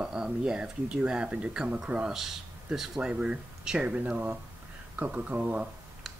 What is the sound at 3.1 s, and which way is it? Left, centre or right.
Speech, centre.